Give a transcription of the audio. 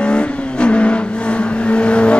(no speech)